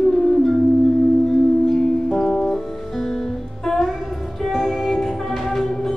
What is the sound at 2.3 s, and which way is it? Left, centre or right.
Music, centre.